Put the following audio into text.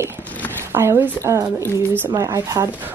I always use my iPad.